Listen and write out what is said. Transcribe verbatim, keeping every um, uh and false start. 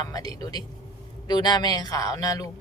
ำมาดิดูดิ ดูหน้าแม่ขาวหน้าลูก